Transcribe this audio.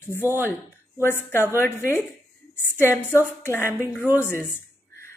Wall was covered with stems of climbing roses.